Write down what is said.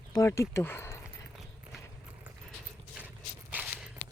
Part 2.